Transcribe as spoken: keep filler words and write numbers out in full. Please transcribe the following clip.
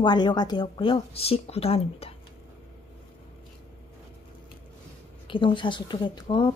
완료가 되었고요. 십구 단입니다. 기둥사슬 두 개 뜨고.